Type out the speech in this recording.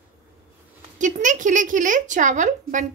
कितने खिले खिले चावल बन।